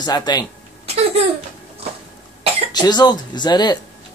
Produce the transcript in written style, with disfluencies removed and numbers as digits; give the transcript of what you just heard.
Is that thing? Chiseled? Is that it?